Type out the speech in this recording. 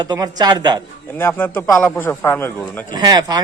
তোমার 4 দাঁত। এমনি আপনার তো পালা পোষা ফার্মের গরু নাকি? হ্যাঁ।